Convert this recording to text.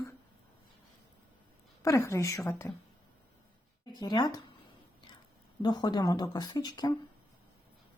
Перехрещувати. Третій ряд, доходимо до косички.